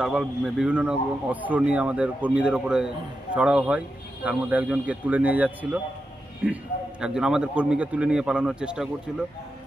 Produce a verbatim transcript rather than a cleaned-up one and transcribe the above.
তারপর বিভিন্ন রকম অস্ত্র নিয়ে আমাদের কর্মীদের ওপরে চড়াও হয়। তার মধ্যে একজনকে তুলে নিয়ে যাচ্ছিল, একজন আমাদের কর্মীকে তুলে নিয়ে পালানোর চেষ্টা করছিল।